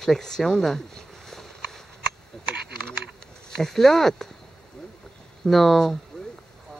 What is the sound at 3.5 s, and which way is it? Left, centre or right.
Speech, centre.